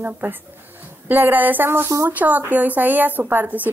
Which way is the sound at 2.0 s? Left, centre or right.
Right.